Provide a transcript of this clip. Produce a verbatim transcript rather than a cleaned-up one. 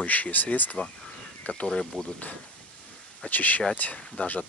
Моющие средства, которые будут очищать даже.